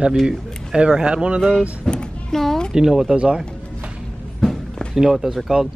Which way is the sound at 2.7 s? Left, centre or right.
Centre.